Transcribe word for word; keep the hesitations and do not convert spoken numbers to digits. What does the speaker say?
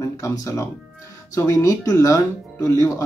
Comes along. So we need to learn to live.